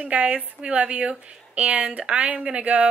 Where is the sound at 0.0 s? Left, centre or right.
Right.